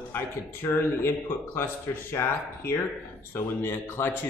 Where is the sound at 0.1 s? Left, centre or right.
Left.